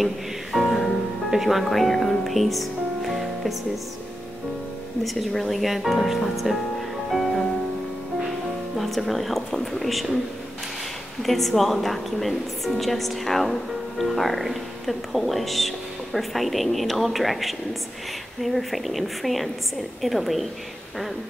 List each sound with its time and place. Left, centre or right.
0.0 s music: centre
1.3 s speech: centre
5.0 s a woman's voice: centre
7.1 s music: centre
8.7 s a woman's voice: centre
11.2 s a woman's voice: centre